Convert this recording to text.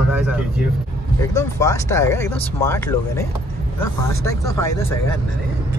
बघायचा. KGF. एकदम fast आहे का, एकदम स्मार्ट लोक आहे रे. फास्टॅगचा फायदा सगळ्यांना रे.